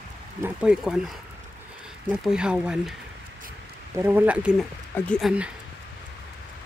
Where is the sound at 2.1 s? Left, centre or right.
Centre.